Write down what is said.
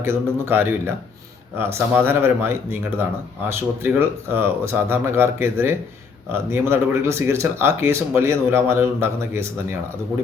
ഉണ്ടാക്കിയതുകൊണ്ടൊന്നും കാര്യമില്ല. സമാധാനപരമായി നീങ്ങേണ്ടതാണ്. ആശുപത്രികൾ സാധാരണക്കാർക്കെതിരെ നിയമ നടപടികൾ സ്വീകരിച്ചാൽ ആ കേസും വലിയ നൂലാമാലകൾ ഉണ്ടാക്കുന്ന കേസ് തന്നെയാണ്. അതുകൂടി.